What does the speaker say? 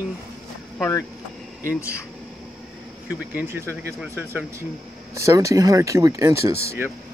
100 cubic inches, I think is what it said, 17. 1,700 cubic inches. Yep.